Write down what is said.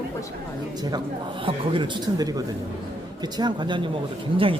먹고 싶어요. 제가 꼭 거기를 추천드리거든요. 그 최양 관장님하고도 굉장히.